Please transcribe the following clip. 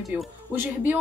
O gerbil.